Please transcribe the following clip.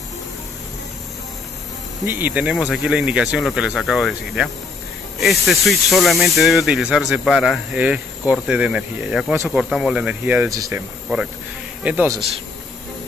Y tenemos aquí la indicación, lo que les acabo de decir, ¿ya? Este switch solamente debe utilizarse para el corte de energía. Ya con eso cortamos la energía del sistema, correcto. Entonces,